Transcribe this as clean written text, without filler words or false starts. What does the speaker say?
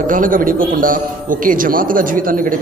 వర్గాలుగా విడిపోకుండా ఒకే జమాతుగా జీవితాన్ని గడిపే.